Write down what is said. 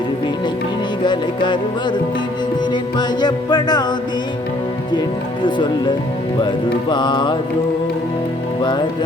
இருவினை பிணிகளை கருவறுத்திடுகிறேன் பயப்படாதே என்று சொல்ல வருவாரோ வர.